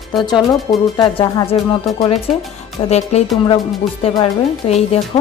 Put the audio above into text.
তো চলো, পুরোটা জাহাজের মতো করেছে, তো দেখলেই তোমরা বুঝতে পারবে। তো এই দেখো।